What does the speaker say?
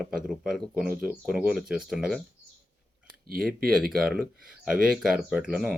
10 రూపాయలకు కొనుగోలు చేస్తుండగా ఏపీ అధికారులు అవే కార్పెట్లను.